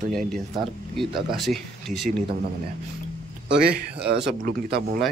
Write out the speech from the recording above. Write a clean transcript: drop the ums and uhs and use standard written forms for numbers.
Tentunya Indian Star kita kasih di sini teman-teman ya. Oke, sebelum kita mulai.